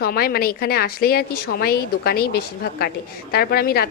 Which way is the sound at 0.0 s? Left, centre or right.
Left.